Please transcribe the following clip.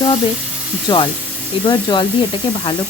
হবে জল। এবার জল দিয়ে এটাকে ভালো।